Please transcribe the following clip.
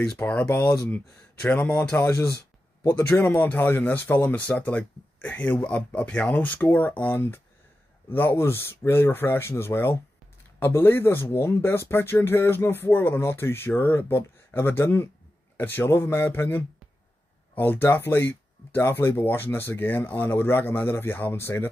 Power ballads and training montages. But the training montage in this film is set to, like, a piano score, and that was really refreshing as well. I believe this won Best Picture in 2004, but I'm not too sure. But if it didn't, it should have, in my opinion. I'll definitely, definitely be watching this again, and I would recommend it if you haven't seen it.